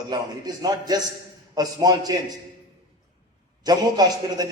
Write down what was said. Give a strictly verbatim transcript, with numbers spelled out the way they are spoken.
ಬದಲಾವಣೆ. It is not just a small change. Jammu ಕಾಶ್ಮೀರದಲ್ಲಿ.